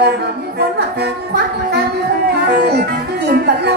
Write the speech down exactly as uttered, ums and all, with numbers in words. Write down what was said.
คนว่าควักกัน กินบัล